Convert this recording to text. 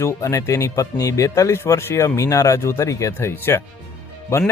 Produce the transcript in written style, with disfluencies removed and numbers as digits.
અને તેની પત્ની 42 વર્ષીય મીના રાજુ તરીકે થઈ છે. બંને.